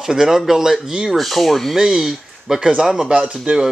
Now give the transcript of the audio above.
And then I'm going to let you record me because I'm about to do a